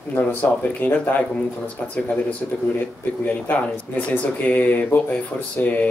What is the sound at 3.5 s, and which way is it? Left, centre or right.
Speech, centre.